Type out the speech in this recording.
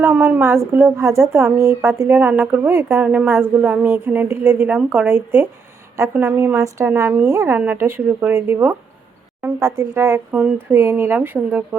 আমার মাছগুলো ভাজা, তো আমি এই পাতিলে রান্না করব, এই কারণে মাছগুলো আমি এখানে ঢেলে দিলাম কড়াইতে। এখন আমি মাছটা নামিয়ে রান্নাটা শুরু করে দিব। আমি পাতিলটা এখন ধুয়ে নিলাম সুন্দর করে।